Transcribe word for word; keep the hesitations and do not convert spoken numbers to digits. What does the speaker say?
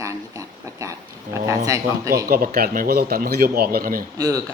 การคือกันประกาศประกาศใช้ของตัวเอง ก็ก็ประกาศหมายว่าต้องตัดมัธยมออกแล้วครับนี่ เออ